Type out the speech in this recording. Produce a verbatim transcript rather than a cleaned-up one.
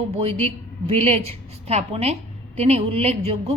বৈদিক ভিলেজ স্থাপনে তিনি উল্লেখযোগ্য।